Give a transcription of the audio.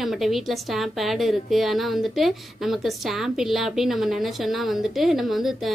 நம்மகிட்ட வீட்டில் stamp pad இருக்குது, ஆனால் வந்துட்டு நமக்கு ஸ்டாம்ப் இல்லை அப்படின்னு நம்ம நினச்சோன்னா வந்துட்டு நம்ம வந்து